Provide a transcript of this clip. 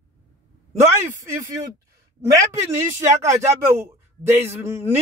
No, if you, maybe ni issue ya chabe, there is.